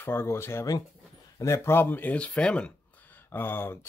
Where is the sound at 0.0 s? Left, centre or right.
Left.